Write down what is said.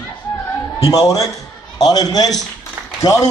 Դիմավորեք, արևներ, գարուն։